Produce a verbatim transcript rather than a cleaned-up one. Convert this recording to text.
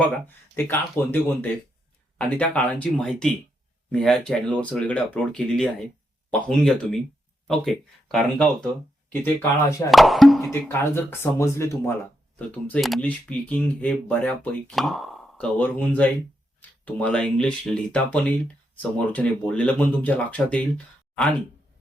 बघा, ते काळ कोणते कोणते आहेत आणि त्या काळांची माहिती मी ह्या चॅनलवर सगळीकडे अपलोड केलेली आहे, पाहून घ्या तुम्ही. ओके, कारण का होतं की ते काळ असे आहेत की ते काळ जर समजले तुम्हाला तर तुमचं इंग्लिश स्पीकिंग हे बऱ्यापैकी कव्हर होऊन जाईल. तुम्हाला इंग्लिश लिहिता पण येईल, समोरच्याने बोललेलं पण तुमच्या लक्षात येईल आणि.